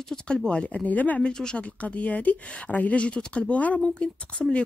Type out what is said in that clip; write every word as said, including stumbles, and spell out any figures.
تقلبوها، لأن الا ما عملتوش هذه القضية هذه راه الا جيتو تقلبوها راه ممكن تقسم لكم.